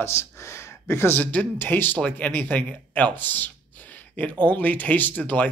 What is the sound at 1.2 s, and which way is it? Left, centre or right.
A man's voice, left.